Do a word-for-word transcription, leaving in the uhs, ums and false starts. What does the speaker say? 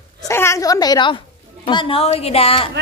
Xe hàng chỗ đấy đó. Bạn thôi kì đã.